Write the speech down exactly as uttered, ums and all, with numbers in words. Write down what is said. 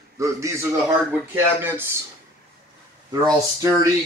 These are the hardwood cabinets. They're all sturdy.